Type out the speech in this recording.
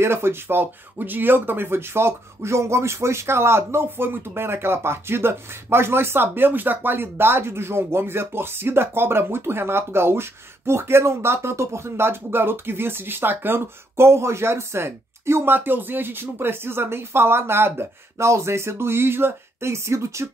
Foi desfalque, o Diego também foi desfalque, o João Gomes foi escalado, não foi muito bem naquela partida, mas nós sabemos da qualidade do João Gomes e a torcida cobra muito o Renato Gaúcho, porque não dá tanta oportunidade pro garoto que vinha se destacando com o Rogério Ceni. E o Matheuzinho a gente não precisa nem falar nada. Na ausência do Isla, tem sido titular.